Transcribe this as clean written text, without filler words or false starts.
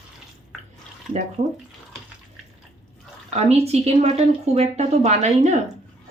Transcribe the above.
দেখো, আমি chicken mutton খুব একটা তো বানাই না।